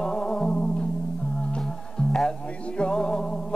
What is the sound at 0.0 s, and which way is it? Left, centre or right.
Music, centre.